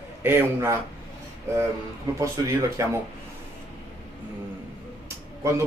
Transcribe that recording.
È una, come posso dire, lo chiamo, quando